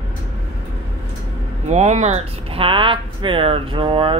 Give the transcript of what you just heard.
Walmart's packed there, George.